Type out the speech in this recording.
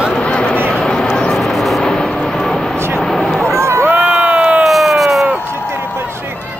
Четыре больших.